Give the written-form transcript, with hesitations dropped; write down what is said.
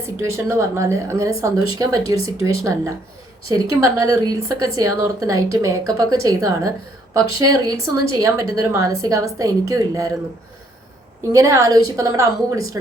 Situation എന്ന് പറഞ്ഞാൽ അങ്ങനെ സന്തോഷിക്കാൻ പറ്റിയൊരു സിറ്റുവേഷൻ അല്ല. ശരിക്കും പറഞ്ഞാൽ റീൽസൊക്കെ ചെയ്യാന്നോർത്ത് നൈറ്റ് മേക്കപ്പ് ഒക്കെ ചെയ്തതാണ്. പക്ഷേ റീൽസ് ഒന്നും ചെയ്യാൻ പറ്റുന്നൊരു മാനസികാവസ്ഥ എനിക്കും ഇല്ലായിരുന്നു. ഇങ്ങനെ ആലോചിച്ചപ്പോൾ നമ്മുടെ അമ്മു വിളിച്ചിട്ടുണ്ട്.